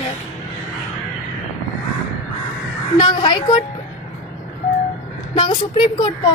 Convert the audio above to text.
நாங்க ஹைகோர்ட், நாங்க supreme court.